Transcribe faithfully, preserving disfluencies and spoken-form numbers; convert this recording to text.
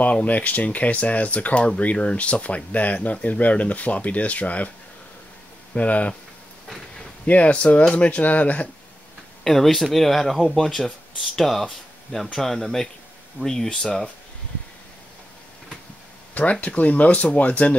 Model Next Gen case that has the card reader and stuff like that, not rather than the floppy disk drive. But uh, yeah. So as I mentioned, I had a, in a recent video, I had a whole bunch of stuff that I'm trying to make reuse of. Practically most of what's in